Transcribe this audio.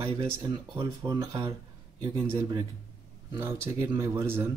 5s and all phone are you can jailbreak. Now check it my version.